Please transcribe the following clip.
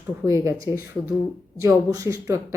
হয়ে গেছে, শুধু যে অবশিষ্ট একটা।